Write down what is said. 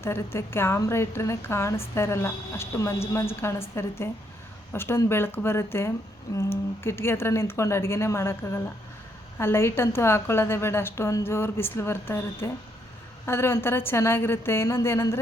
ಇರುತ್ತೆ. ಕ್ಯಾಮ್ರಾ ಇಟ್ಟರೆ ಕಾಣಿಸ್ತಾ ಇರಲ್ಲ, ಅಷ್ಟು ಮಂಜು ಮಂಜು ಕಾಣಿಸ್ತಾ ಇರುತ್ತೆ, ಅಷ್ಟೊಂದು ಬೆಳಕು ಬರುತ್ತೆ. ಕಿಟಕಿ ಹತ್ರ ನಿಂತ್ಕೊಂಡು ಅಡುಗೆನೇ ಮಾಡೋಕ್ಕಾಗಲ್ಲ. ಆ ಲೈಟಂತೂ ಹಾಕ್ಕೊಳ್ಳೋದೇ ಬೇಡ, ಅಷ್ಟೊಂದು ಜೋರು ಬಿಸಿಲು ಬರ್ತಾ ಇರುತ್ತೆ. ಆದರೆ ಒಂಥರ ಚೆನ್ನಾಗಿರುತ್ತೆ. ಇನ್ನೊಂದು ಏನಂದರೆ.